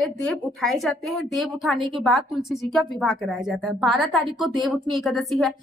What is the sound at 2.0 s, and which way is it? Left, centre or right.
A woman's voice, centre.